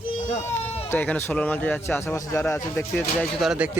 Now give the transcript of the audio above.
তো এখানে 16 মালচা যাচ্ছে, আশেপাশে যারা আছে দেখতে যেতে চাইছে তারা দেখতে।